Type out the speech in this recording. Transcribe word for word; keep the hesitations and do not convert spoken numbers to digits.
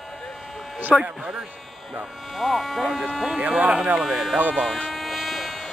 It's like... No. No, same, same Ailerons and elevator. Elevons.